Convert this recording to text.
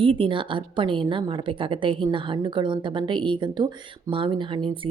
ಈ ದಿನ ಅರ್ಪಣೆಯನ್ನು ಮಾಡಬೇಕಾಗತ್ತೆ. ಇನ್ನು ಹಣ್ಣುಗಳು ಅಂತ ಬಂದರೆ ಈಗಂತೂ ಮಾವಿನ ಹಣ್ಣಿನ.